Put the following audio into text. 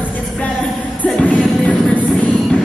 It's better to give than receive.